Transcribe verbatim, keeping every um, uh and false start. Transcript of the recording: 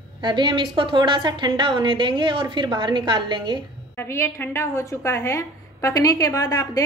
अभी हम इसको थोड़ा सा ठंडा होने देंगे और फिर बाहर निकाल लेंगे। अभी ये ठंडा हो चुका है। पकने के बाद आप देख।